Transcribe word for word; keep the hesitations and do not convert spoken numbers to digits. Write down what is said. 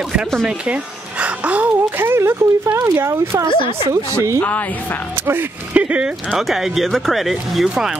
Peppermint can. Oh, okay. Look what we found, y'all. We found some sushi. I found. Okay, give the credit. You found.